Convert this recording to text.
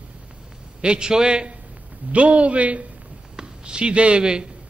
E cioè dove si deve